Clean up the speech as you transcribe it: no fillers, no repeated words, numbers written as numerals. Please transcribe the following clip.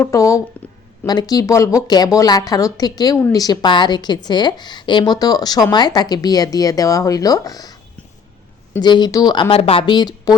ছোট, মানে কি বলবো, কেবল 18 থেকে 19-এ পা রেখেছে, এমতো সময় তাকে বিয়ে দিয়ে দেওয়া হইল। যেহেতু আমার বাবির।